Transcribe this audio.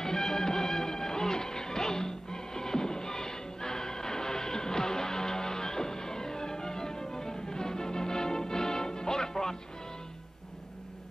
Hold it, Frost.